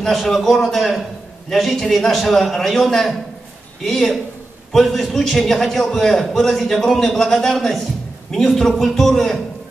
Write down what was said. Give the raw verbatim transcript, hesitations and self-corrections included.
Нашего города, для жителей нашего района. И, пользуясь случаем, я хотел бы выразить огромную благодарность министру культуры.